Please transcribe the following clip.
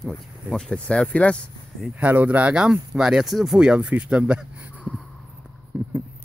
Úgy. Most egy selfie lesz. Hello, drágám. Várj, fúj a füstömbe.